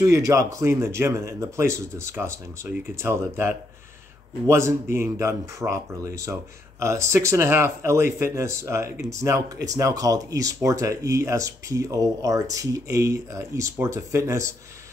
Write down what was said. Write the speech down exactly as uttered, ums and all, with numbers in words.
Do your job, clean the gym, and, and the place was disgusting. So you could tell that that wasn't being done properly. So uh, six and a half, L A Fitness. Uh, it's now it's now called Esporta, E S P O R T A, uh, Esporta Fitness.